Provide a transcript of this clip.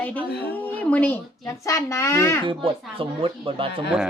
เด้มื้อนี้จังสั้นนะ นี่คือบทสมมุติบทบาทสมมุติ